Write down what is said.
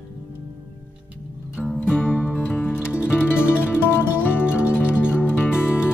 (no speech)